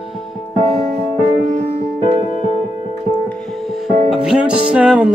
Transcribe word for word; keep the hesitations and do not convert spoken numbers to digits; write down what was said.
I've learned to slam on.